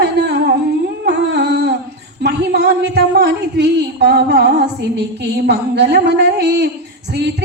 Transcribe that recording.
మహిమాన్విత మణి ద్వీపవాసినికి మంగళమనరే శ్రీ.